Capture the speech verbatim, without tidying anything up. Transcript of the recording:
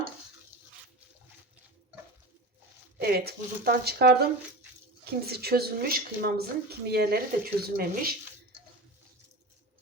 Evet, buzluktan çıkardım. Kimisi çözülmüş kıymamızın, kimi yerleri de çözülmemiş.